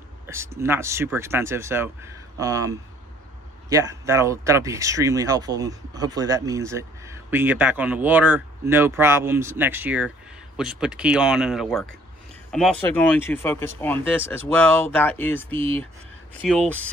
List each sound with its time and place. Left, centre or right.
0.3 s speech: centre
15.5 s speech: centre
16.3 s speech: centre